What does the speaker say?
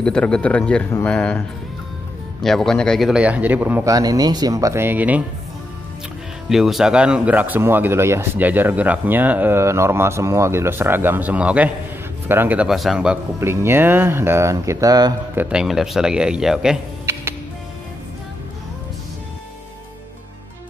Geter-geter anjir. Nah, ya pokoknya kayak gitulah ya. Jadi permukaan ini si 4 kayak gini diusahakan gerak semua gitu loh ya, sejajar geraknya, normal semua gitu loh, seragam semua. Oke, sekarang kita pasang bak kuplingnya dan kita ke time lapse lagi aja. Oke.